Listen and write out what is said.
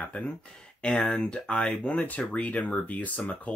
Happen. And I wanted to read and review some occult